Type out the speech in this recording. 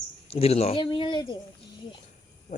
ഇതിരുന്നോ? മീനല്ലേ ഇത്?